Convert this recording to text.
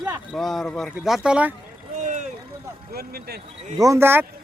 बर बर. दाताला? दोन दात.